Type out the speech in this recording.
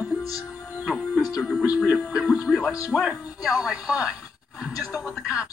No, mister, it was real. It was real, I swear. Yeah, all right, fine. Just don't let the cops.